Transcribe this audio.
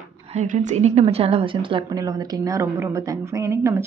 Hi friends, இன்றைக்கி நம்ம சேனலை first time select பண்ணி வந்துட்டிங்கன்னா ரொம்ப ரொம்ப thanks. இன்றைக்கி நம்ம